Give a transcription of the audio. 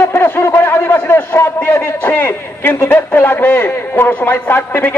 থেকে শুরু করে আদিবাসীদের সব দিয়ে দিচ্ছি, কিন্তু দেখতে লাগবে কোন সময় সার্টিফিকেট।